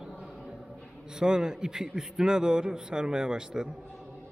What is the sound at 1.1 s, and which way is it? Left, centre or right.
A man's voice, centre.